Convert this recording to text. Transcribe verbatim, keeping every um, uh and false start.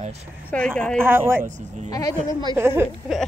Sorry, guys. How, what? I had to live my truth.